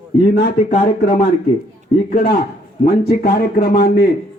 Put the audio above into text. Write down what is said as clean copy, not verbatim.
ఈనాటి కార్యక్రమానికి ఇక్కడ మంచి కార్యక్రమాన్ని.